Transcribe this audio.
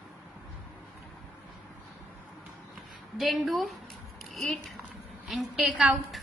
Then do it and take out.